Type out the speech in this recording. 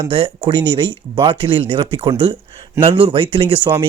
அந்த குடிநீரை பாட்டிலில் நிரப்பிக்கொண்டு நல்லூர் வைத்திலிங்க சுவாமி.